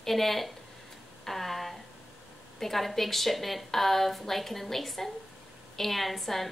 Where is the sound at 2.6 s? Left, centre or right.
Centre.